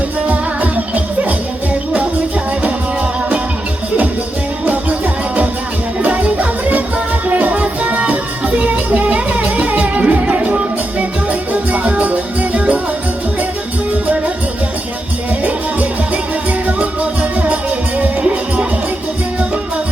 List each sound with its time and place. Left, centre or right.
0.3 s music: right
4.6 s music: right
15.3 s music: right